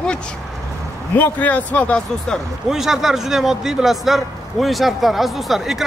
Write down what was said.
3 мокрый asfalt, aziz do'stlar. O'yin shartlari juda ham oddiy, bilasizlar. O'yin shartlari, aziz do'stlar, ekran.